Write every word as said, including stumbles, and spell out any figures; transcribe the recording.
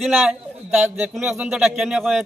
নাই, যে কোনো একজন তো ডাকিয়ে নিয়ে কয়।